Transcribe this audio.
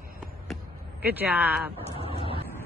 Good job.